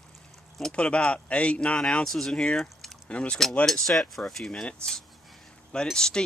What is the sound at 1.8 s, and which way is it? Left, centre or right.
Speech, centre.